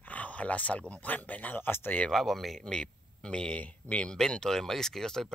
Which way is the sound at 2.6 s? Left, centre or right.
Centre.